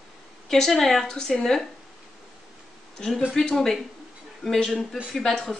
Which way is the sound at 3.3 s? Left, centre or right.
Centre.